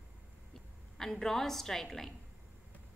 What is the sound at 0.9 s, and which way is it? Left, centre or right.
A woman's voice, centre.